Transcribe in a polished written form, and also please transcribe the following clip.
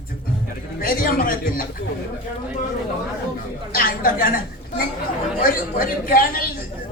പേര് ഞാൻ പറയത്തില്ല. ഇവിടെ ഒരു കേണൽ.